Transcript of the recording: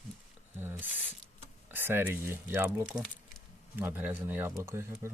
З серії яблуко. Надгризене яблуко, як я кажу.